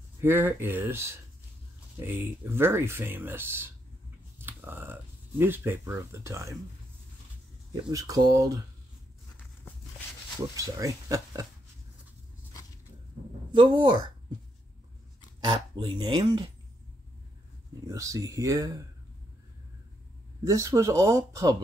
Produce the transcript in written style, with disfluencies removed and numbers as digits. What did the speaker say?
Here is a very famous newspaper of the time. It was called, whoops, sorry, The War. Aptly named. You'll see here. This was all published.